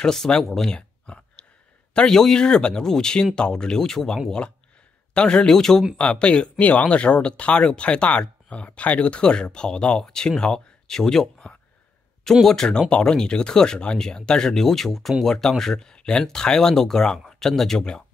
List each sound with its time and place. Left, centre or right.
0.0 s speech: centre
0.7 s a sound: left
2.0 s speech: centre
5.9 s speech: left
6.6 s speech: left; by 18.0 s centre